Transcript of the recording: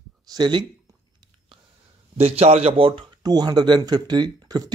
Selling. They charge about 250.